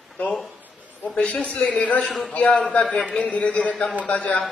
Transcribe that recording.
तो वो पेशेंट्स लेना शुरू किया, उनका क्रिएटिनिन धीरे धीरे कम होता गया।